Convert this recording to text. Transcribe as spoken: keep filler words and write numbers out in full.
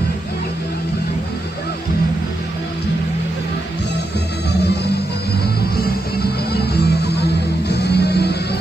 (no speech)